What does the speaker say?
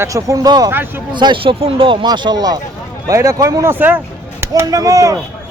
115, 415, মাশাল্লাহ। ভাই, এটা কয় মন আছে?